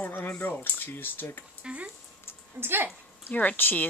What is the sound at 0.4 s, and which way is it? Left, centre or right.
Speech, left.